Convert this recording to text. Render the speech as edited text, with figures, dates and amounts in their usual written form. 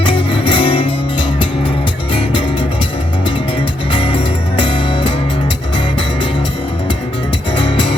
(no speech)